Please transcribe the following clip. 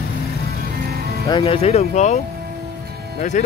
Đây, nghệ sĩ đường phố. Nghệ sĩ.